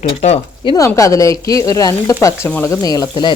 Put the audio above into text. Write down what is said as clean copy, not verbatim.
കേട്ടോ. ഇനി നമുക്കതിലേക്ക് ഒരു 2 പച്ചമുളക് നീളത്തിൽ.